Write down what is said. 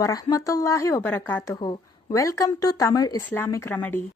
வரஹ்மத்துல்லாஹி வபரகாத்துஹு. Welcome to Tamil Islamic remedy.